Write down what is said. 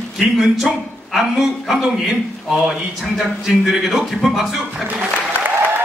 김은총 안무 감독님, 이 창작진들에게도 깊은 박수 부탁드리겠습니다.